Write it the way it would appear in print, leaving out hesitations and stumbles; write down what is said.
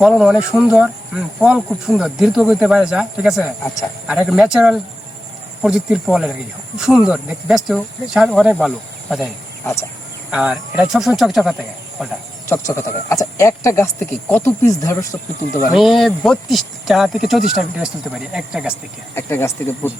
ফলন অনেক সুন্দর, ফল খুব সুন্দর, দ্রুত গতিতে বাইরে যায়, ঠিক আছে। আচ্ছা। আর একটা ন্যাচারাল প্রযুক্তির ফল আর কি, খুব সুন্দর দেখতে, ব্যস্ত অনেক ভালো বাজারে। আচ্ছা। আর এটা সবসময় চকচকা থাকে ফলটা। চকচকে থাকে। আচ্ছা, একটা গাছ থেকে কত পিস ঢেঁড়স আপনি তুলতে পারেন? আমি 32টা থেকে 34টা ঢেঁড়স তুলতে পারি একটা গাছ থেকে। একটা গাছ থেকে।